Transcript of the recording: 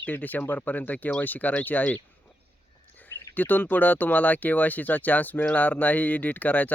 31 डिसेंबरपर्यंत KYC करायची आहे. तिथून पुढं तुम्हाला KYCचा चान्स मिळणार नाही एडिट करायचा.